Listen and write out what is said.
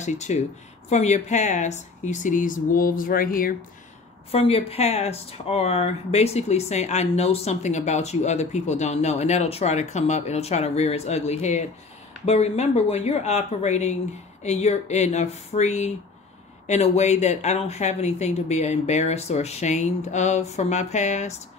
Actually, two. From your past, you see these wolves right here. From your past are basically saying, I know something about you other people don't know. And that'll try to come up. It'll try to rear its ugly head. But remember, when you're operating and you're in a free, in a way that I don't have anything to be embarrassed or ashamed of from my past.